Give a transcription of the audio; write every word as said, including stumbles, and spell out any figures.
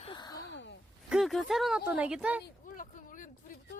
그, 그 새로 낳았던 애기들? 아니, 몰라. 그 모르겠는데 둘이 붙어.